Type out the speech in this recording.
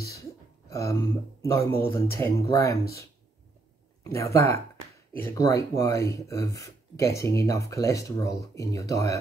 No more than 10 grams. Now that is a great way of getting enough cholesterol in your diet.